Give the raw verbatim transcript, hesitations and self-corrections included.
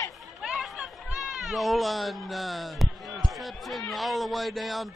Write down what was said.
Roland uh, interception all the way down.